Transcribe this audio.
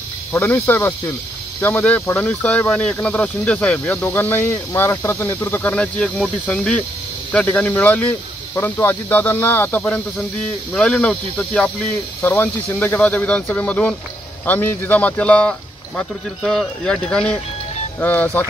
फडणवीस साहेब असतील, त्यामध्ये फडणवीस साहेब आणि एकनाथराव शिंदे साहेब या दोघांनाही महाराष्ट्राचं नेतृत्व करण्याची एक मोठी संधी त्या ठिकाणी मिळाली. परंतु अजितदादांना आतापर्यंत संधी मिळाली नव्हती, तर ती आपली सर्वांची सिंदखेड राजा विधानसभेमधून आम्ही जिजामातेला मातृतीर्थ या ठिकाणी साखर.